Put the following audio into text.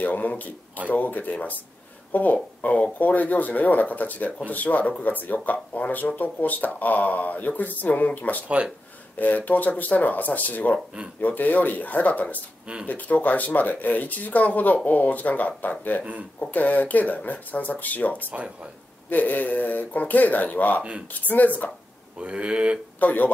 へ赴き、祈祷を受けています。ほぼ恒例行事のような形で、今年は6月4日、お話を投稿した翌日に赴きました。到着したのは朝7時頃、予定より早かったんですと。で、祈祷開始まで、1時間ほどお時間があったんで、ここ境内をね散策しようっつって。で、この境内には狐塚と呼ば